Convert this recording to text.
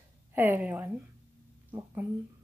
Hey everyone, welcome.